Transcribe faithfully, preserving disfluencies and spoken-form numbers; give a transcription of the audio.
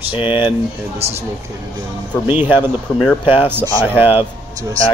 And, and this is located in, for me having the Premier Pass, I have just